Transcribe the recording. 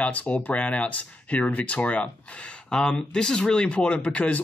Or brownouts here in Victoria. This is really important because